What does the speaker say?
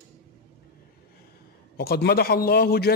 وقد مدح الله جل.